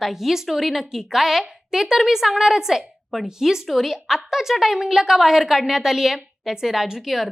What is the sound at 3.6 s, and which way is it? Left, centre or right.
A woman's voice, centre.